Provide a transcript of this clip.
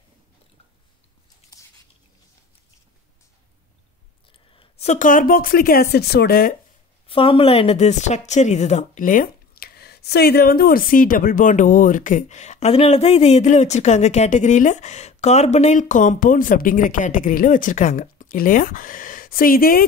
So carboxylic ஆசிட்ஸோட formula என்னது? Structure இதுதான் இல்லையா? ஸோ இதில் வந்து ஒரு C double bond O இருக்குது. அதனால தான் இதை எதில் வச்சுருக்காங்க கேட்டகரியில்? கார்பனைல் காம்பவுண்ட்ஸ் அப்படிங்கிற கேட்டகரியில் வச்சுருக்காங்க இல்லையா? ஸோ இதே